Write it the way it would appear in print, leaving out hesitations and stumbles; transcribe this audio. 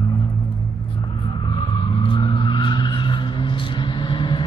(no speech)